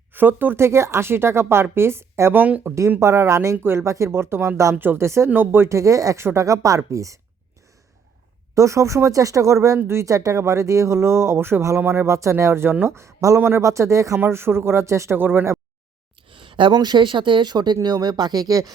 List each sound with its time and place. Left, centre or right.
0.1 s speech: right
4.7 s speech: right
5.7 s speech: right
8.5 s speech: right
14.2 s speech: right
15.1 s speech: right
16.7 s speech: right
17.8 s speech: right